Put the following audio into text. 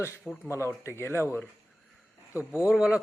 फूट मला वाटते गेल्यावर तो बोरवाला.